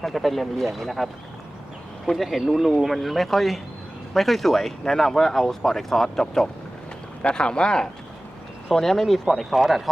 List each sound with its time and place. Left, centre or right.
0.0 s speech: centre
7.2 s speech: left; by 9.9 s centre